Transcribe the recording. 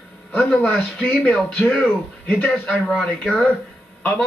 I'm the last female, too. Ain't that ironic, huh? I'm